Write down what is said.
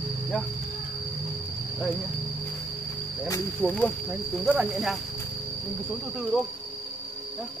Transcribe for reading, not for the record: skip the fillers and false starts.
Nhá. Đây nhá. Để em đi xuống luôn. Đấy, xuống rất là nhẹ nhàng. Mình cứ xuống từ từ thôi nhá.